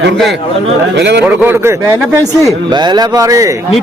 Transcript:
കൊടുക്ക് കൊടുക്ക്. വില പേശി. വില പറയേ. നീ.